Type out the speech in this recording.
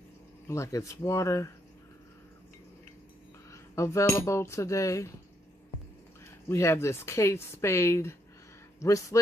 Like it's water available today. We have this Kate Spade wristlet.